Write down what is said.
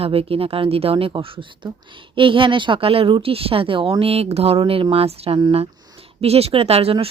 হবে কিনা, কারণ দিদা অনেক অসুস্থ। এইখানে সকালে রুটির সাথে অনেক ধরনের মাছ রান্না, বিশেষ করে তার জন্য।